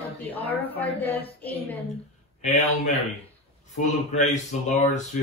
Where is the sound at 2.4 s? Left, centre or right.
Left.